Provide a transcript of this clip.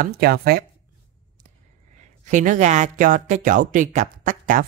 Bấm cho phép. Khi nó ra cho cái chỗ truy cập tất cả.